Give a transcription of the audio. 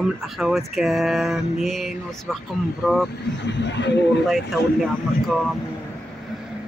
الأخوات كاملين وصباحكم مبروك، والله يطول لي عمركم.